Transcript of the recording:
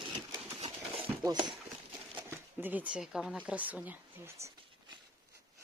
Ось. Дивіться, яка вона красуня. Дивіться.